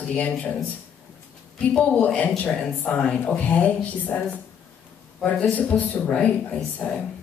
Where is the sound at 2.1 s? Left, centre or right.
Left.